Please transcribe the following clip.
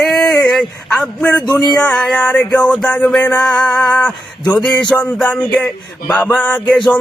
আপনার দুনিয়ায় আর কেউ থাকবে না। যদি সন্তানকে বাবাকে।